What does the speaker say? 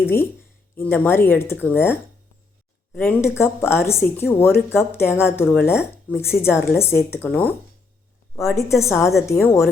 இந்த மாதிரி எடுத்துக்கோங்க. 2 கப் அரிசிக்கு 1 கப் தேங்காய் துருவலை மிக்சி ஜாரில் சேர்த்துக்கணும். வடித்த சாதத்தையும் ஒரு